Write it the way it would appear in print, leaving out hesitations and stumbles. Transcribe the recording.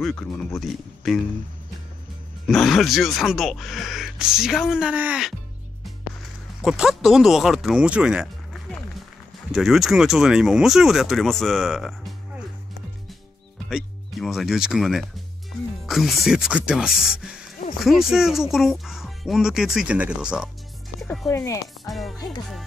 黒い車のボディ、ペン。73度。違うんだね。これパッと温度わかるっての面白いね。じゃあ、りょういちくんがちょうどね、今面白いことやっております。はい、今さん、りょういちくんがね、燻製作ってます。燻製、そこの温度計ついてんだけどさ。ちょっとこれね、変化する。